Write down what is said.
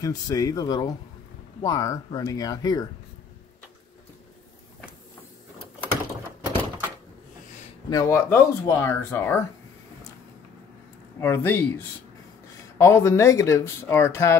Can see the little wire running out here. Now what those wires are, are these. All the negatives are tied